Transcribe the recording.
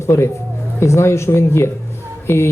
Творив. І знаю, що Він є. І